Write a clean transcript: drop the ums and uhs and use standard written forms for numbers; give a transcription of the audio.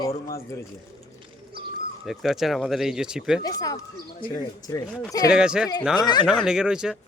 বড় মাছ ধরেছে। দেখতে পাচ্ছেন আমাদের এই যে ছিপে ছেড়ে গেছে, না না লেগে রয়েছে।